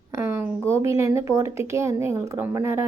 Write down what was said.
கோபிலேருந்து போகிறதுக்கே வந்து எங்களுக்கு ரொம்ப நேரம்.